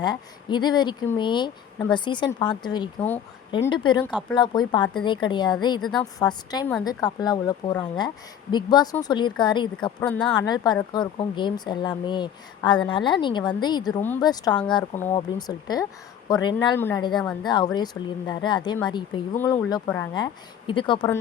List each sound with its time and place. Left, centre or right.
0.0 s speech: centre
10.0 s speech: centre
10.3 s speech: centre